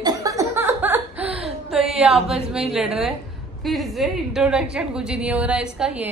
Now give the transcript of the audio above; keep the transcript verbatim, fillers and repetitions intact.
तो ये आपस में ही लड़ रहे हैं फिर से, इंट्रोडक्शन कुछ नहीं हो रहा इसका। ये।